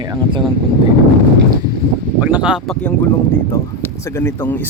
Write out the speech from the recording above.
Angat lang ng konti. Pag nakaapak yung gulong dito sa ganitong